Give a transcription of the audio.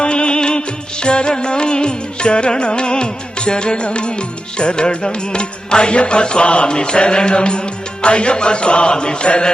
శరణం శరణం శరణం శరణం. అయ్యప్ప స్వామి శరణం, అయ్యప్ప స్వామి శరణం.